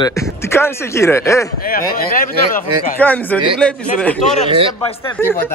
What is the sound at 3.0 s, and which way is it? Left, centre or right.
Speech, centre.